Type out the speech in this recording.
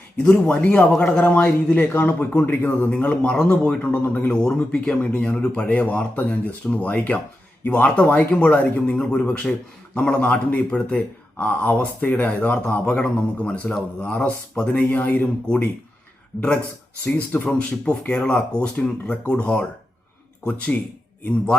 ഇതൊരു വലിയ അപകടകരമായ രീതിയിലേക്കാണ് പോയിക്കൊണ്ടിരിക്കുന്നത്. നിങ്ങൾ മറന്നു പോയിട്ടുണ്ടെന്നുണ്ടെങ്കിൽ ഓർമ്മിപ്പിക്കാൻ വേണ്ടി ഞാനൊരു പഴയ വാർത്ത ഞാൻ ജസ്റ്റ് ഒന്ന് വായിക്കാം. ഈ വാർത്ത വായിക്കുമ്പോഴായിരിക്കും നിങ്ങൾക്കൊരു പക്ഷേ നമ്മുടെ നാട്ടിന്റെ ഇപ്പോഴത്തെ അവസ്ഥയുടെ യഥാർത്ഥ അപകടം നമുക്ക് മനസ്സിലാവുന്നത്. RS 15,000 കോടി drugs seized from ship off Kerala coast in record haul. Kochi in.